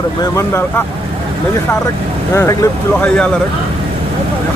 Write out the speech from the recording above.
Mais man daal, ah, nañu xaar rek. Teg lépp ci loxoy Yàlla rek.